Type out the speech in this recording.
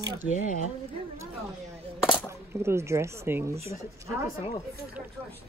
Yeah. Look at those dress things. Take this off.